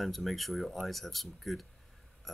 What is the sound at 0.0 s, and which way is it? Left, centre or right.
Speech, centre.